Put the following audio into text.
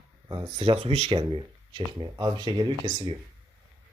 Yani sıcak su hiç gelmiyor çeşmeye. Az bir şey geliyor, kesiliyor.